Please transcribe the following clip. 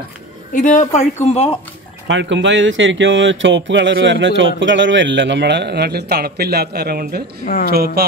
ഇത് പഴുക്കുമ്പോ ഇത് ശരിക്കും ചുവപ്പ് കളർ വരണ, ചുവപ്പ് കളർ വരില്ല. നമ്മുടെ നാട്ടിൽ തണുപ്പില്ലാത്ത കാരണം കൊണ്ട് ചുവപ്പ്.